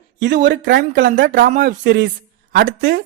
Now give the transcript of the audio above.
இது ஒரு கிரைம் கலந்த drama web series. அடுத்து.